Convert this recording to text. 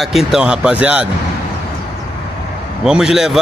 Aqui então, rapaziada. Vamos levar.